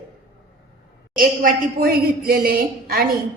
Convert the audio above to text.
एक वाटी पोहे घेतलेले आणि.